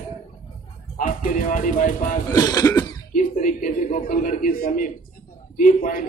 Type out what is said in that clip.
आपके रेवाड़ी बाईपास किस तरीके से गोकलगढ़ के समीप टी पॉइंट।